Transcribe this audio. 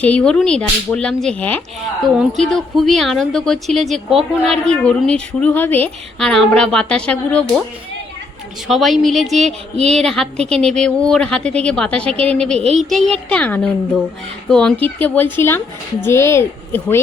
সেই হরুনির? আমি বললাম যে হ্যাঁ। তো অঙ্কিতও খুবই আনন্দ করছিল যে কখন আর কি হরুনির শুরু হবে আর আমরা বাতাসা গুঁড়োবো। সবাই মিলে যে এর হাত থেকে নেবে, ওর হাতে থেকে বাতাসা কেড়ে নেবে, এইটাই একটা আনন্দ। তো অঙ্কিতকে বলছিলাম যে হয়ে।